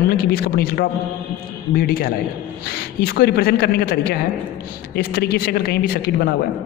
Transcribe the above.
के बीच का potential drop VD कहलाएगा। इसको रिप्रेजेंट करने का तरीका है इस तरीके से, अगर कहीं भी सर्किट बना हुआ है।